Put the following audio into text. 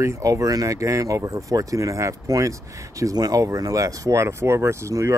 Over in that game, over her 14.5 points. She's went over in the last 4 out of 4 versus New York.